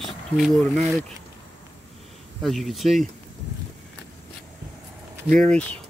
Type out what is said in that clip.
Dual automatic, as you can see. Mirrors.